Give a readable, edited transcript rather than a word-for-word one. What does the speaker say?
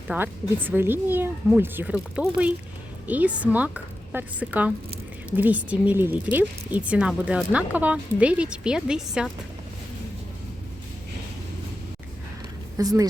Нектар від Свелінії мультифруктовий і смак персика. 200 мл, і ціна буде однакова 9,50. Знижка.